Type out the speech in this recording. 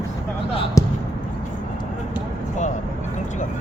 아, 매끄럽지가 않네.